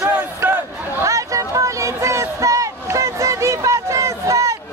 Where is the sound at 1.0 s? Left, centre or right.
Right.